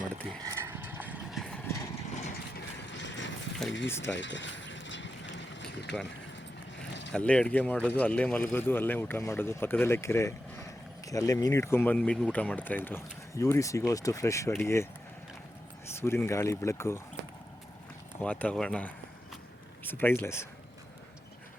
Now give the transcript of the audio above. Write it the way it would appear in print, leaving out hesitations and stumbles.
ಮಾಡ್ತೀವಿ. ನನಗೆ ಇಷ್ಟ ಆಯಿತು ಕ್ಯೂಟ್ ಒನ್. ಅಲ್ಲೇ ಅಡುಗೆ ಮಾಡೋದು, ಅಲ್ಲೇ ಮಲಗೋದು, ಅಲ್ಲೇ ಊಟ ಮಾಡೋದು. ಪಕ್ಕದಲ್ಲೇ ಕೆರೆ, ಅಲ್ಲೇ ಮೀನು ಹಿಡ್ಕೊಂಬಂದು ಮೀನು ಊಟ ಮಾಡ್ತಾಯಿದ್ರು. ಇವ್ರಿಗೆ ಸಿಗೋಷ್ಟು ಫ್ರೆಶ್ ಅಡುಗೆ, ಸೂರ್ಯನ ಗಾಳಿ, ಬೆಳಕು, ವಾತಾವರಣ, it's priceless.